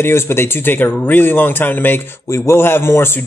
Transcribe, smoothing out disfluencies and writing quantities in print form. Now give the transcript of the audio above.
Videos, but they do take a really long time to make. We will have more, so